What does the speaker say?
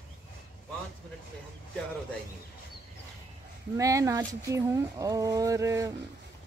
5 minute में हम तैयार हो जाएंगे। मैं नहा चुकी हूँ और।